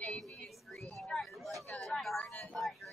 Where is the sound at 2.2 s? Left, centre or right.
Left.